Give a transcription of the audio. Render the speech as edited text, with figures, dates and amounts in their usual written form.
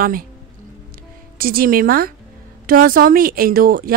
မယ်။ကြီးကြီးမေမဒေါ်စောမိအိမ်သို့